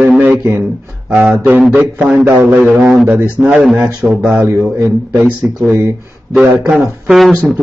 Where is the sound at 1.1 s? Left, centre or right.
Centre.